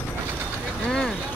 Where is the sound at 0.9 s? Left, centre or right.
Centre.